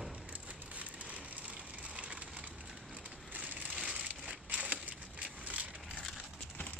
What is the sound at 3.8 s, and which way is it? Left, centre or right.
Crumpling, centre.